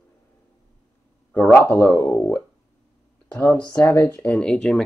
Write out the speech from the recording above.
Garoppolo, Tom Savage, and A.J.